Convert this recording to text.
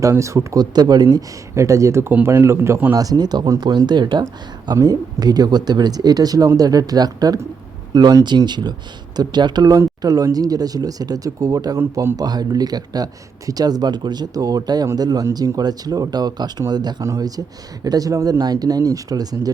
আমি শ্যুট করতে পারিনি, এটা যেহেতু কোম্পানির লোক যখন আসেনি তখন পর্যন্ত এটা আমি ভিডিও করতে পেরেছি। এটা ছিল আমাদের একটা ট্র্যাক্টর লঞ্চিং ছিল। তো ট্র্যাক্টর লঞ্চিং যেটা ছিল সেটা হচ্ছে কুবোটা এখন পম্পা হাইড্রোলিক একটা ফিচার্স বার করেছে, তো ওটাই আমাদের লঞ্চিং করা ছিল, ওটাও কাস্টমারদের দেখানো হয়েছে। এটা ছিল আমাদের 99 ইনস্টলেশন।